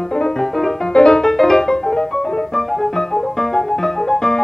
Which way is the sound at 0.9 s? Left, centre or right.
Left.